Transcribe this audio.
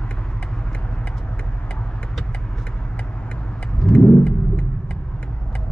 (no speech)